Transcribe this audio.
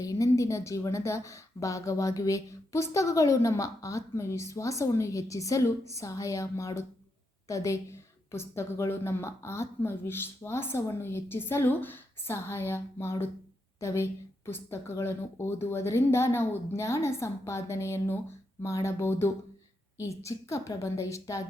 ದೈನಂದಿನ ಜೀವನದ ಭಾಗವಾಗಿವೆ. ಪುಸ್ತಕಗಳು ನಮ್ಮ ಆತ್ಮವಿಶ್ವಾಸವನ್ನು ಹೆಚ್ಚಿಸಲು ಸಹಾಯ ಮಾಡುತ್ತದೆ. ಪುಸ್ತಕಗಳು ನಮ್ಮ ಆತ್ಮವಿಶ್ವಾಸವನ್ನು ಹೆಚ್ಚಿಸಲು ಸಹಾಯ ಮಾಡುತ್ತವೆ. ಪುಸ್ತಕಗಳನ್ನು ಓದುವುದರಿಂದ ನಾವು ಜ್ಞಾನ ಸಂಪಾದನೆಯನ್ನು ಮಾಡಬಹುದು. ಈ ಚಿಕ್ಕ ಪ್ರಬಂಧ ಇಷ್ಟ.